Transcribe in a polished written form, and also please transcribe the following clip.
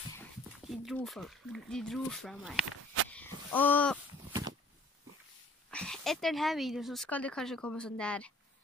De dro fra meg. Og etter denne videoen så skal det kanskje komme sånn der.